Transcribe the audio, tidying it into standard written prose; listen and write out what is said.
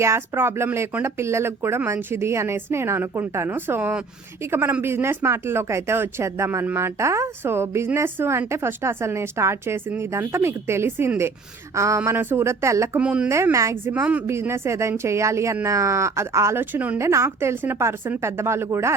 Gas problem లేకుండా పిల్లలకు కూడా మంచిది అనేసి నేను అనుకుంటాను. సో ఇక మనం బిజినెస్ మాటల్లోకి అయితే వచ్చేద్దాం అనమాట. సో బిజినెస్ అంటే ఫస్ట్ అసలు నేను స్టార్ట్ చేసింది ఇదంతా మీకు తెలిసిందే. మనం సూరత్ వెళ్ళకముందే మ్యాక్సిమం బిజినెస్ ఏదైనా చేయాలి అన్న ఆలోచన ఉండే. నాకు తెలిసిన పర్సన్ పెద్దవాళ్ళు కూడా.